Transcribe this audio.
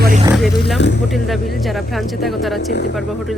আবার একটু বেরোইলাম হোটেল দাবিল, যারা ফ্রান্সে থাকো তারা চিনতে পারবে হোটেল।